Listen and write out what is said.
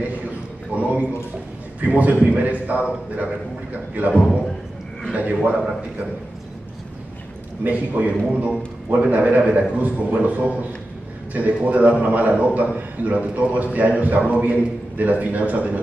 Económicos. Fuimos el primer estado de la República que la aprobó y la llevó a la práctica. México y el mundo vuelven a ver a Veracruz con buenos ojos. Se dejó de dar la mala nota y durante todo este año se habló bien de las finanzas de nuestro